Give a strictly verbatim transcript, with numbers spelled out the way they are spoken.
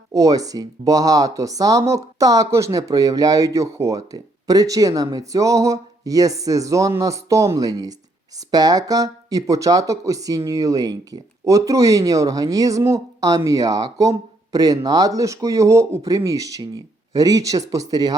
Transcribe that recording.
Осінь. Багато самок також не проявляють охоти. Причинами цього є сезонна стомленість, спека і початок осінньої линьки, отруєння організму аміаком при надлишку його у приміщенні. Рідше спостерігається.